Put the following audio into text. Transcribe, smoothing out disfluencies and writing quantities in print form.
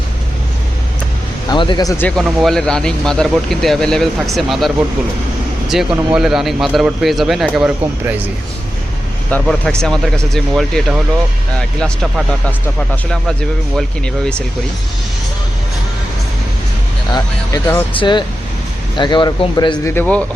আমাদের কাছে যে কোনো মোবাইলের রানিং মাদারবোর্ড কিন্তু অ্যাভেলেবেল থাকছে। মাদারবোর্ডগুলো যে কোনো মোবাইলের রানিং মাদারবোর্ড পেয়ে যাবেন একেবারে কম প্রাইসে। তারপর থাকছে আমাদের কাছে যে মোবাইলটি, এটা হলো গ্লাসটা ফাটা, টাচটা ফাটা। আসলে আমরা যেভাবে মোবাইল কিনি এভাবেই সেল করি। এটা হচ্ছে একেবারে কম প্রাইস দিয়ে দেবো।